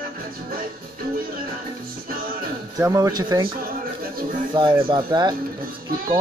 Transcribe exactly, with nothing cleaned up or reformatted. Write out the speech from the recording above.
Tell me what you think. Sorry about that. Let's keep going.